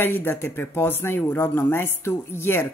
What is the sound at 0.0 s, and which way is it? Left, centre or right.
Speech, left.